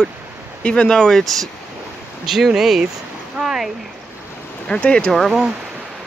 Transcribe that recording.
Even though it's June 8th. Hi. Aren't they adorable?